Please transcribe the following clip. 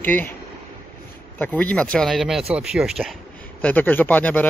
Tak uvidíme, třeba najdeme něco lepšího ještě. Tady to každopádně bere.